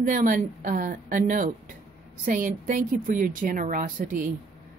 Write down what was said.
Them a note saying, thank you for your generosity.